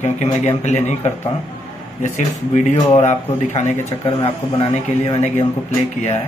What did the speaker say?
क्योंकि मैं game play नहीं करता हूँ। ये सिर्फ वीडियो और आपको दिखाने के चक्कर में, आपको बनाने के लिए मैंने गेम को प्ले किया है।